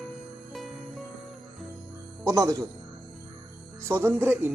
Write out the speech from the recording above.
ഒന്നാമത്തെ ചോദ്യം, സ്വതന്ത്ര.